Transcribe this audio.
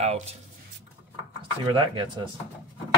Out. Let's see where that gets us.